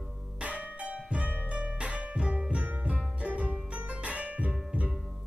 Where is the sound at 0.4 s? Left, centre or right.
Right.